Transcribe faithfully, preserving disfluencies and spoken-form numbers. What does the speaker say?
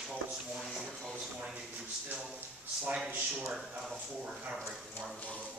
Told this morning, we were told this morning that we were still slightly short of a full recovery from where we were before.